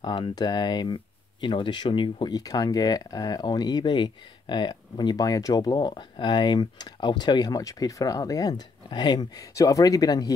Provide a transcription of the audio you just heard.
And you know, just showing you what you can get on eBay when you buy a Joblot. I'll tell you how much I paid for it at the end. So I've already been in